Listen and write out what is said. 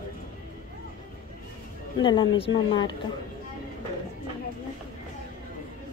De la misma marca.